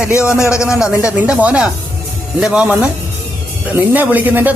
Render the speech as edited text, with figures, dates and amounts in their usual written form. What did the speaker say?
Leo വന്ന് കിടക്കുന്നുണ്ടോ? നിന്റെ മോനാ, നിന്റെ മോൻ വന്ന് നിന്നെ വിളിക്കുന്നതിന്റെ.